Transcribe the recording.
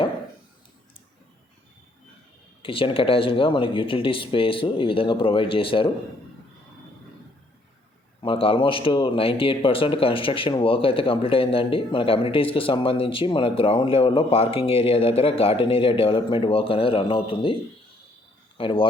కిచెన్కి అటాచ్డ్గా మనకి utility space ఈ విధంగా ప్రొవైడ్ చేశారు. మనకు almost 98% construction work అయితే కంప్లీట్ అయిందండి. మన కమ్యూనిటీస్కి సంబంధించి మన గ్రౌండ్ లెవెల్లో పార్కింగ్ ఏరియా దగ్గర garden area development work అనేది రన్ అవుతుంది. అండ్.